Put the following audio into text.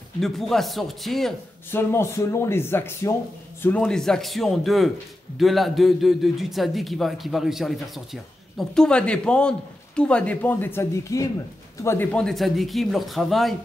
Ne pourra sortir seulement selon les actions du tzaddik qui va réussir à les faire sortir. Donc tout va dépendre des tzadikim, tout va dépendre des tzadikim, leur travail.